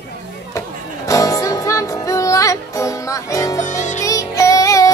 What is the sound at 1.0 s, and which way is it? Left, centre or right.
Music, left.